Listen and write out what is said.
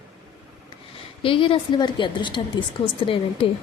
ఏ ఏ రాశుల వారికి అదృష్టాన్ని తీసుకువస్తున్నాయంటే,